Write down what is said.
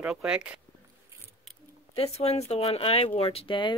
Real quick. This one's the one I wore today.